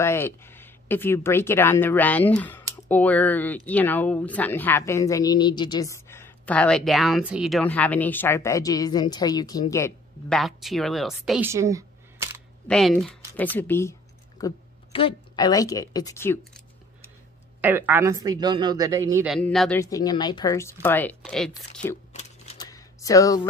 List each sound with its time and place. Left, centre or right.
0.0 s speech: centre
12.6 s a woman's voice: centre
14.4 s a woman's voice: centre
17.6 s a woman's voice: centre
19.2 s a woman's voice: centre
19.8 s a woman's voice: centre
22.1 s typewriter: left
22.7 s a sound: centre